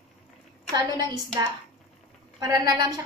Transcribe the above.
Sa ano ng isda. Para na lang siya.